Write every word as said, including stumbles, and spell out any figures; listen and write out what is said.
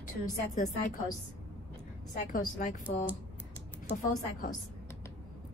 To set the cycles, cycles like for, for four cycles.